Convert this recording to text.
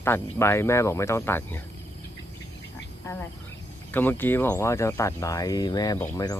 ตัดใบแม่บอกไม่ต้องตัดไง อะไร ก็เมื่อกี้บอกว่าจะตัดใบแม่บอกไม่ต้อง